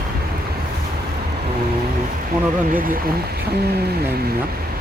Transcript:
오늘은 여기 은평냉면.